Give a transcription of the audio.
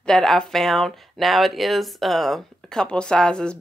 that I found. Now it is a couple sizes.